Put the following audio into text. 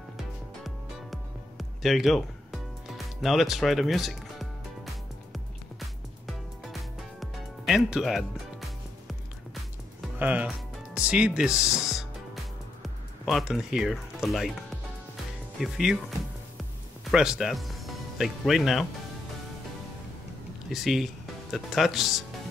There you go. Now let's try the music. And to add, see this button here, the light. If you press that, like right now, you see the touch.